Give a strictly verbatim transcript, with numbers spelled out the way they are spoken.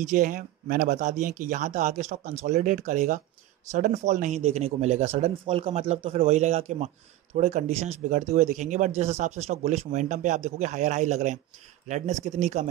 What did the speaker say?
नीचे हैं, मैंने बता दिया कि यहाँ तक आके स्टॉक कंसोलिडेट करेगा, सडन फॉल नहीं देखने को मिलेगा। सडन फॉल का मतलब तो फिर वही रहेगा कि थोड़े कंडीशंस बिगड़ते हुए दिखेंगे, बट जिस हिसाब से stock bullish momentum पे आप देखोगे हायर हाई लग रहे हैं, रेडनेस कितनी कम है।